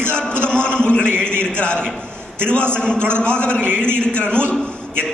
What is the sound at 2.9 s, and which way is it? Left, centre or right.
Speech, right.